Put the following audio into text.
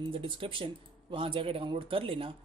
the description, वहाँ जाकर download कर लेना।